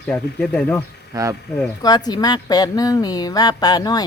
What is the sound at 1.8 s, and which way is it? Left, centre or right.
A woman's voice, centre.